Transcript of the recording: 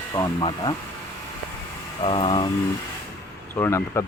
అన్నమాట. చూడండి ఎంత పెద్ద.